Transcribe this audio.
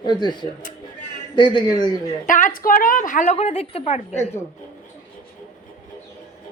এই তো এসছে। দেখে দেখে দেখে দেখে। টাচ করো, ভালো করে দেখতে পারবে। এই তো।